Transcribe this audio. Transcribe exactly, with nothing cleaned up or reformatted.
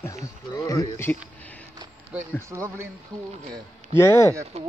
It's glorious. But it's lovely and cool here. Yeah. Yeah, for